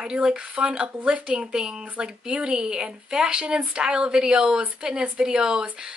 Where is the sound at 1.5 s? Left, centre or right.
Right.